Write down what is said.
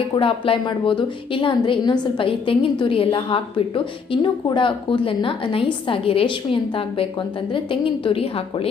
ಕೂಡ ಅಪ್ಲೈ ಮಾಡ್ಬೋದು. ಇಲ್ಲಾಂದರೆ ಇನ್ನೊಂದು ಸ್ವಲ್ಪ ಈ ತೆಂಗಿನ ತುರಿ ಎಲ್ಲ ಹಾಕಿಬಿಟ್ಟು ಇನ್ನೂ ಕೂಡ ಕೂದಲನ್ನು ನೈಸಾಗಿ ರೇಷ್ಮೆ ಅಂತ ಆಗಬೇಕು ಅಂತಂದರೆ ತೆಂಗಿನ ತುರಿ ಹಾಕ್ಕೊಳ್ಳಿ.